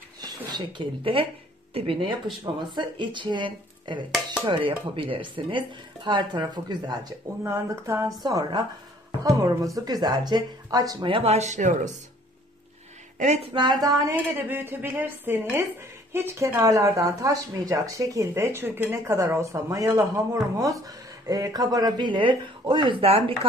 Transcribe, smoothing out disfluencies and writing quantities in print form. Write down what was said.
Şu şekilde dibine yapışmaması için. Evet, şöyle yapabilirsiniz. Her tarafı güzelce unlandıktan sonra hamurumuzu güzelce açmaya başlıyoruz. Evet, merdane ile de büyütebilirsiniz. Hiç kenarlardan taşmayacak şekilde, çünkü ne kadar olsa mayalı hamurumuz kabarabilir. O yüzden birkaç